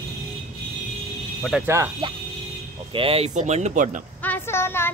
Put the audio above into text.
போட்டாச்சா? ஓகே, இப்போ மண்ணு போடணும். ஸோ நான்.